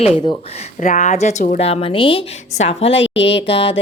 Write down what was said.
లేదు. రాజ చూడామణి సఫల ఏకాదశి.